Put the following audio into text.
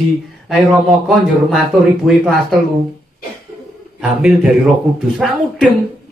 Ayo Romoko njur matur ibuke kelas 3. Hamil dari Roh Kudus, ra mudeng.